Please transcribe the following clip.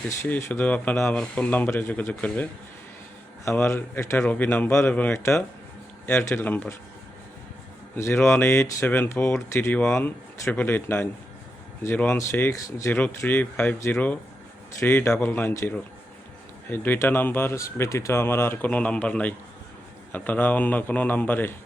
দিচ্ছি, শুধু আপনারা আমার ফোন নাম্বারে যোগাযোগ করবেন। আমার একটা রবি নাম্বার এবং একটা Airtel number 01874318889, 01603503990। এই দুইটা নাম্বার ব্যতীত আমার আর কোনো নাম্বার নাই। আপনারা অন্য কোনো নাম্বারে।